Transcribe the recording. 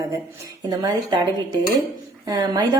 இந்த மாதிரி தடவிட்டு மைதா.